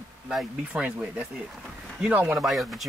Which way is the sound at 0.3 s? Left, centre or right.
Centre.